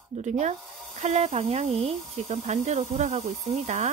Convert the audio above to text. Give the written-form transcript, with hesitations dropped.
누르면 칼날 방향이 지금 반대로 돌아가고 있습니다.